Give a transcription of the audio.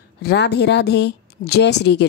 Radhe Radhe, Jai Shri Krishna.